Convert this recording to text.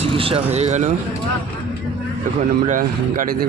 চিকিৎসা হয়ে গেল, এখন আমরা গাড়িতে।